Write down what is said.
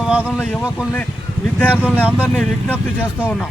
వాదుల్ని, యువకుల్ని, విద్యార్థుల్ని అందరినీ విజ్ఞప్తి చేస్తూ ఉన్నాం.